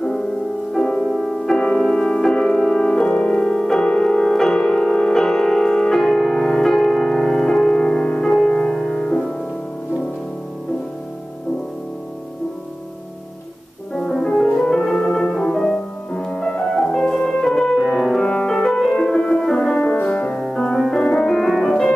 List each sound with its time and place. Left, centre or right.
0.7 s music: centre
1.0 s music: centre
13.9 s music: centre
19.8 s music: left
20.5 s music: centre